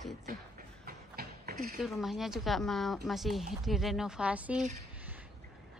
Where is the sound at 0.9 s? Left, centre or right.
Right.